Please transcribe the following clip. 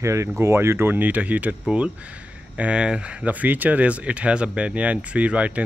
Here in Goa, you don't need a heated pool. And the feature is it has a banyan tree right in.